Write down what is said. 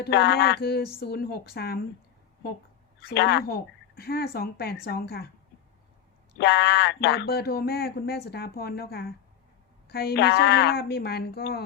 โทรแม่คือ 0636065282 ค่ะ จ้าจ้า เบอร์โทรแม่คุณแม่สถาพรเนาะค่ะ ใครมีโชคมีลาภมีมันก็